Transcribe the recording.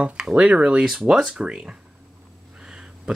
The later release was green, but